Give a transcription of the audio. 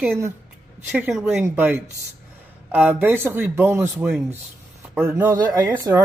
Chicken wing bites. Basically boneless wings. Or no, I guess there are.